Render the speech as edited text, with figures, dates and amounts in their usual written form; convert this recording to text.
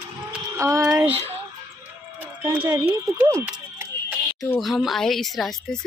और कहाँ जा रही है पुकू? तो हम आए इस रास्ते से।